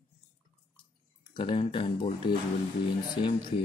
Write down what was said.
Current and voltage will be in same phase.